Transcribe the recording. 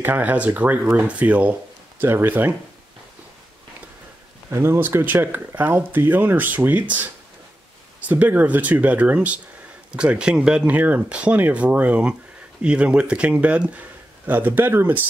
It kind of has a great room feel to everything. And then let's go check out the owner suite. It's the bigger of the two bedrooms. Looks like a king bed in here and plenty of room, even with the king bed. The bedroom itself